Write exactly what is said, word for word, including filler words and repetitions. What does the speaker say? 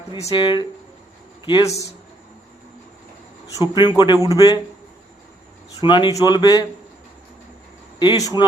একত্রিশের case supreme কোর্টে উঠবে, শুনানি চলবে। এই শুনানি।